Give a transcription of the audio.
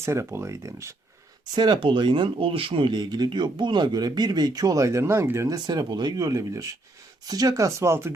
Serap olayı denir. Serap olayının oluşumu ile ilgili diyor. Buna göre 1 ve 2 olayların hangilerinde serap olayı görülebilir? Sıcak asfaltı